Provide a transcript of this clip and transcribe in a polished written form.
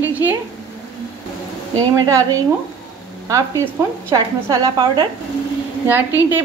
लीजिए। यही मैं डाल रही हूँ half teaspoon chaat masala powder. यहाँ 3।